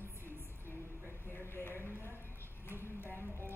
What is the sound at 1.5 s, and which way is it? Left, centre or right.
Clip-clop, left.